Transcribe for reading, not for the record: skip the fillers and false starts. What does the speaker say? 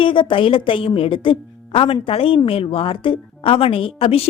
தைலத்தையும் எடுத்து அவன் தலையின் மேல் வார்த்து அவனை.